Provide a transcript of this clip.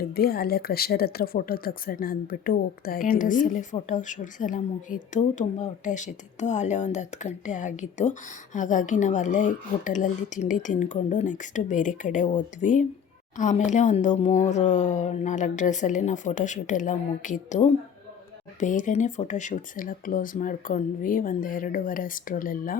ಅಲ್ಲೇ ಕ್ರಷರ್ ಹತ್ರ ಫೋಟೋ ತೆಗ್ಸೋಣ ಅಂದ್ಬಿಟ್ಟು ಹೋಗ್ತಾ ಇದ್ದೀವಿ. ಡ್ರೆಸ್ಸಲ್ಲಿ ಫೋಟೋ ಶೂಟ್ಸ್ ಎಲ್ಲ ಮುಗೀತು. ತುಂಬ ಹೊಟ್ಟೆ ಹಸಿತಿತ್ತು. ಅಲ್ಲೇ ಒಂದು 10 ಗಂಟೆ ಆಗಿತ್ತು. ಹಾಗಾಗಿ ನಾವು ಅಲ್ಲೇ ಹೋಟೆಲಲ್ಲಿ ತಿಂಡಿ ತಿಂದ್ಕೊಂಡು ನೆಕ್ಸ್ಟು ಬೇರೆ ಕಡೆ ಹೋದ್ವಿ. ಆಮೇಲೆ ಒಂದು 3-4 ಡ್ರೆಸ್ಸಲ್ಲಿ ನಾವು ಫೋಟೋಶೂಟ್ ಎಲ್ಲ ಮುಗೀತು. ಬೇಗನೆ ಫೋಟೋಶೂಟ್ಸ್ ಎಲ್ಲ ಕ್ಲೋಸ್ ಮಾಡ್ಕೊಂಡ್ವಿ, ಒಂದು 2:30 ಅಷ್ಟರಲ್ಲೆಲ್ಲ.